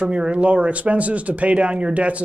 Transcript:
From your lower expenses to pay down your debts.